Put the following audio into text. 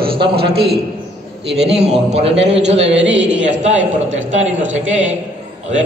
Estamos aquí y venimos por el mero hecho de venir y ya está, y protestar y no sé qué. Joder.